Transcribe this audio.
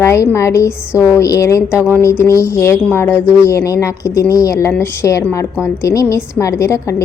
Try ಮಾಡಿ. So ಏನೇನು ತೊಗೊಂಡಿದ್ದೀನಿ, ಹೇಗೆ ಮಾಡೋದು, ಏನೇನು ಹಾಕಿದ್ದೀನಿ ಎಲ್ಲನೂ ಶೇರ್ ಮಾಡ್ಕೊತೀನಿ. ಮಿಸ್ ಮಾಡ್ದಿರ ಖಂಡಿತ.